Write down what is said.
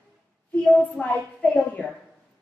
feels like failure.